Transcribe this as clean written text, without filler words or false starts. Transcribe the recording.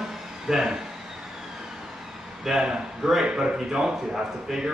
then great. But if you don't, you have to figure